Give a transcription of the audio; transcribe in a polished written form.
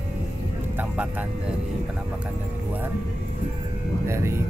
Tampakan dari penampakan dari luar dari.